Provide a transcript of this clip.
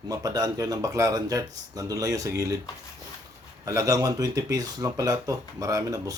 Mapadaan kayo ng Baclaran Church, nandun lang yun sa gilid. Halagang 120 pesos lang pala to. Marami na.